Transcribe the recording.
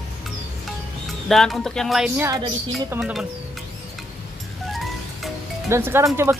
Dan untuk yang lainnya ada di sini teman-teman. Dan sekarang coba